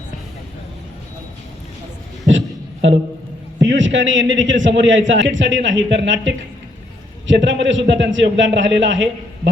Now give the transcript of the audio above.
Hello, Piyush Kane यांनी देखील समोर यायचं. क्रिकेटसाठी नाही तर नाट्य क्षेत्रामध्ये सुद्धा त्यांचं योगदान राहिलेलं आहे.